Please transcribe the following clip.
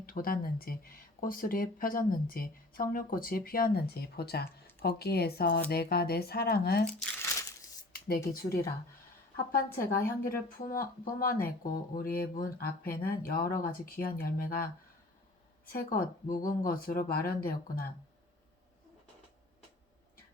돋았는지, 꽃술이 펴졌는지, 석류꽃이 피었는지 보자. 거기에서 내가 내 사랑을 네게 주리라. 합환채가 향기를 뿜어내고 우리의 문 앞에는 여러 가지 귀한 열매가 새것, 묵은 것으로 마련되었구나.